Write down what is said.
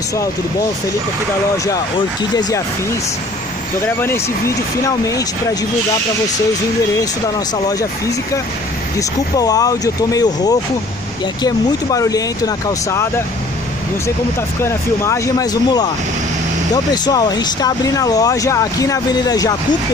Pessoal, tudo bom? Felipe aqui da loja Orquídeas e Afins. Tô gravando esse vídeo finalmente para divulgar para vocês o endereço da nossa loja física. Desculpa o áudio, eu tô meio rouco e aqui é muito barulhento na calçada. Não sei como tá ficando a filmagem, mas vamos lá. Então, pessoal, a gente está abrindo a loja aqui na Avenida Jacu.